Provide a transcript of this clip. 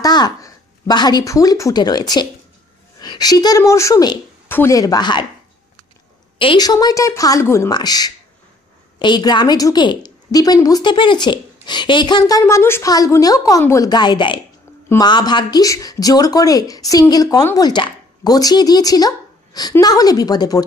পাতা বাহারি ফুল ফুটে রয়েছে। শীতের মরশুমে ফুলের বাহার। এই সময়টায় ফাল্গুন মাস। এই গ্রামে ঢুকে দীপেন বুঝতে পেরেছে এইখানকার মানুষ ফাল্গুনেও কম্বল গায়ে দেয়। মা ভাগ্যিস জোর করে সিঙ্গেল কম্বলটা গছিয়ে দিয়েছিল, না হলে বিপদে পড়ত।